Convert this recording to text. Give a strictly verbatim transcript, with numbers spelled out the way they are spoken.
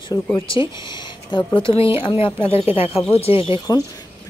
শুরু করছি। তো প্রথমেই আমি আপনাদেরকে দেখাবো যে দেখুন।